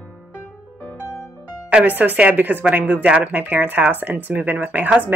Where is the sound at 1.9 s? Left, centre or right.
Right.